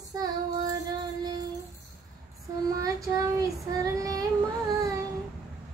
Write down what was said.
सावरले, समाजा विसरले माय.